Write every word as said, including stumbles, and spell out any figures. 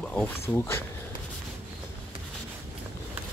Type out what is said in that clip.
Aufzug.